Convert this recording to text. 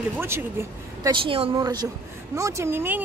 В очереди, точнее он морожил. Но, тем не менее,